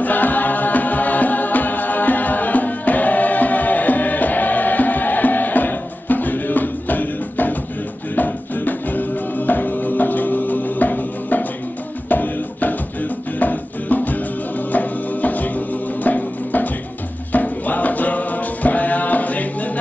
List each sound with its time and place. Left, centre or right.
0.0 s music: left